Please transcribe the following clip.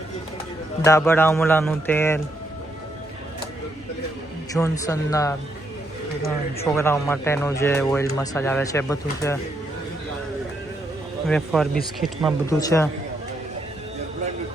ડાબર આમલાનું તેલ, જોન્સનના છોકરાઓ માટેનું જે ઓઇલ મસાજ આવે છે, બધું છે. વેફર, બિસ્કિટમાં બધું છે.